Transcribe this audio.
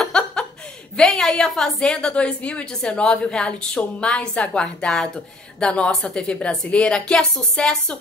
Vem aí a Fazenda 2019, o reality show mais aguardado da nossa TV brasileira, que é sucesso.